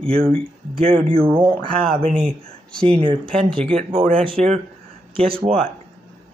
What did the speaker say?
You won't have any senior pen ticket. Well, next year, guess what?